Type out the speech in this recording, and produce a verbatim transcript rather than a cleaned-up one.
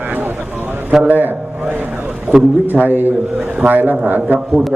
ท่านแรก คุณวิชัยพายละหารครับผู้